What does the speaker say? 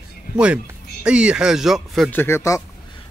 المهم اي حاجة في هاد الجاكيطه.